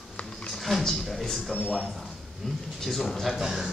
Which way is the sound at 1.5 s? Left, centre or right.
Left.